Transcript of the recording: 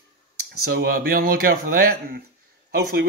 So be on the lookout for that, and hopefully